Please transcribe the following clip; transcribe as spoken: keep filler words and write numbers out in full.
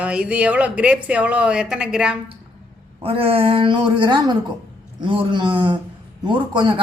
இது எவ்வளோ கிரேப்ஸ் எவ்வளோ, எத்தனை கிராம்? ஒரு நூறு கிராம் இருக்கும். நூறு நூ- நூறு கொஞ்சம்.